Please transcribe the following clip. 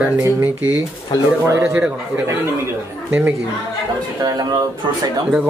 ନିମିକି। ଏଇଟା କ'ଣ? ଏଇଟା ସେଇଟା କ'ଣ? ଏଇଟା କ'ଣ? ନିମିକି ରହିଲା। ନିମିକି। ତାପରେ ସେଟା ରହିଲା ଆମର ଫ୍ରୁଟ୍ସ ଆଇଟମ୍। ଏଇଟା।